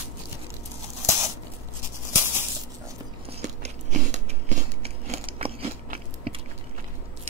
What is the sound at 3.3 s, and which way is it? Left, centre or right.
Biting, right.